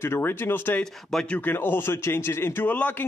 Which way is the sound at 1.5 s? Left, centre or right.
Left.